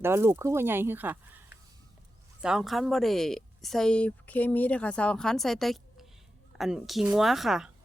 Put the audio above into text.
แต่ว่าลูกคือบ่ใหญ่คือค่ะ สาวอังคารบ่ได้ใส่เคมีเด้อค่ะ สาวอังคารใส่แต่ อันขี้งัวค่ะ